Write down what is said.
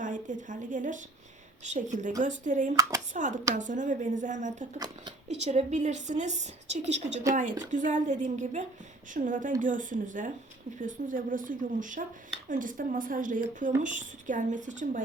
Gayet yeterli gelir. Şu şekilde göstereyim. Sağdıktan sonra bebeğinize hemen takıp içirebilirsiniz. Çekiş gücü gayet güzel dediğim gibi. Şunu zaten göğsünüze yapıyorsunuz ve burası yumuşak. Öncesinde masajla yapıyormuş. Süt gelmesi için bayağı.